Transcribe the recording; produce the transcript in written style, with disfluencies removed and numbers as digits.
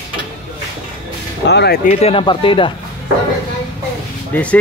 Alright, ito ang partida. This